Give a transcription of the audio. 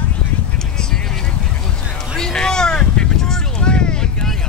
Three more. Okay, but you still only have one guy.